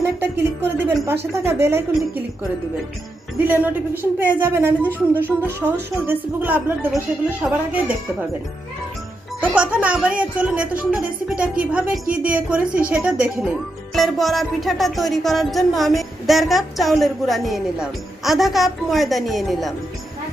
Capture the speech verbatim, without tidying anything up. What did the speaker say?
একটা ক্লিক করে দিবেন, পাশে থাকা বেল আইকনটি ক্লিক করে দিবেন, দিলে নোটিফিকেশন পেয়ে যাবেন। আমি যে সুন্দর সুন্দর সহজ সহজ রেসিপিগুলো আপলোড দেবো সেগুলো সবার আগে দেখতে পাবেন। তো কথা না বাড়িয়ে চলুন এত সুন্দর রেসিপিটা কিভাবে কি দিয়ে করেছি সেটা দেখে নিন। চালের বড়া পিঠাটা তৈরি করার জন্য আমি দেড় কাপ চাউলের গুঁড়া নিয়ে নিলাম, আধা কাপ ময়দা নিয়ে নিলাম।